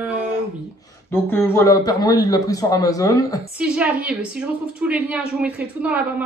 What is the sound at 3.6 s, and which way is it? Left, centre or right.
A woman's voice, centre.